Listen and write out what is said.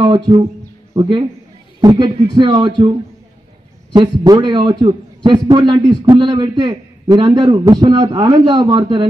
కావచ్చు, okay, cricket kits కావచ్చు, chess బోర్డే కావచ్చు. చెస్ బోర్డు లాంటి స్కూళ్ళలో పెడితే మీరందరూ విశ్వనాథ్ ఆనంద్లా మారుతారని.